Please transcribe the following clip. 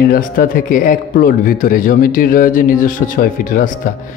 রাস্তা থেকে এক প্লট ভিতরে জমিটির রয়েছে নিজস্ব 6 ফিট রাস্তা।